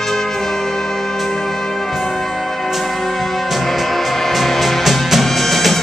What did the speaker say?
(no speech)